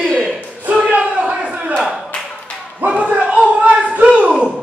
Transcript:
소개하도록 하겠습니다. 래퍼들 오버라이즈.